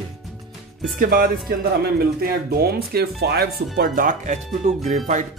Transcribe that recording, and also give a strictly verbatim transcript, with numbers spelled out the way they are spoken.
इसके बाद इसके अंदर हमें मिलते हैं डोम्स के five super dark H P two graphite.